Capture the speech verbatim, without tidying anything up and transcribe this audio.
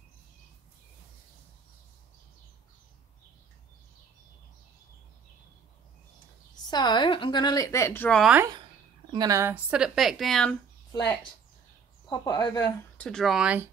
So I'm gonna let that dry. I'm gonna sit it back down flat, pop it over to dry.